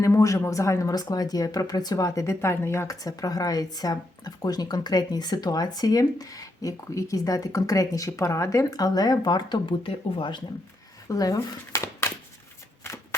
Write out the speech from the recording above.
Не можемо в загальному розкладі пропрацювати детально, як це програється в кожній конкретній ситуації, якісь дати конкретніші поради, але варто бути уважним. Лев.